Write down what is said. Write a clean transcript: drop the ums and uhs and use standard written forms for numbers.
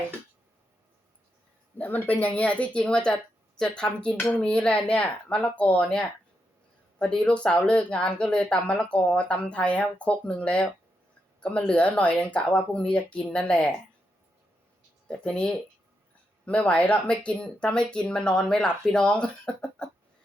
เนี่ยมันเป็นอย่างเงี้ยที่จริงว่าจะทำกินพรุ่งนี้แหละเนี่ยมะละกอเนี่ย พอดีลูกสาวเลิกงานก็เลยตำมะละกอตำไทยให้ครกหนึ่งแล้ว ก็มันเหลือหน่อยนึงกะว่าพรุ่งนี้จะกินนั่นแหละ แต่ทีนี้ ไม่ไหวแล้วไม่กิน ถ้าไม่กินมานอนไม่หลับพี่น้อง